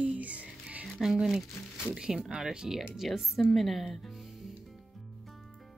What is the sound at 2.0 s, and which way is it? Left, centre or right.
Speech, centre.